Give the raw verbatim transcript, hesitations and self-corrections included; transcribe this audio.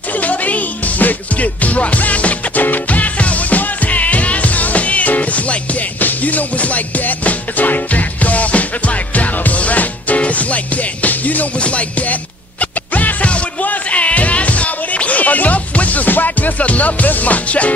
To the beat. Niggas get dropped. That's how it was and that's how it is. It's like that. You know it's like that. It's like that, y'all. It's like that of that. It's like that. You know it's like that. That's how it was and that's how it is. Enough with this whackness, enough is my check.